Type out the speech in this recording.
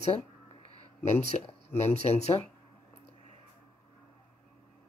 MEMS sensor.